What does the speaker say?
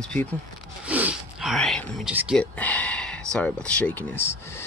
People. All right, let me just get, sorry about the shakiness.